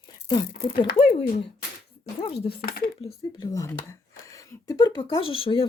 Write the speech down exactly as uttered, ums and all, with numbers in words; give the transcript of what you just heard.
Так, тепер, ой-ой-ой, завжди все сиплю, сиплю, ладно. Тепер покажу, що я.